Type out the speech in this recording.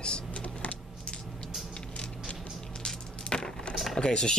Okay, so she